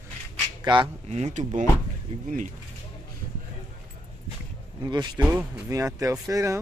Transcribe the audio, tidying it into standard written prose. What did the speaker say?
Carro muito bom e bonito. Não gostou? Vem até o feirão.